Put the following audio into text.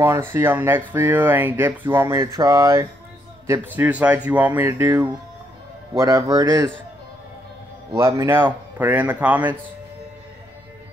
Want to see on the next video, any dips you want me to try, dip suicides you want me to do, whatever it is, let me know. Put it in the comments.